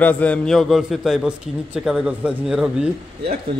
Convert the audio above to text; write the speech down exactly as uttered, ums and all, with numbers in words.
Razem nie o golfie, tutaj Boski nic ciekawego w zasadzie nie robi. Jak to nie?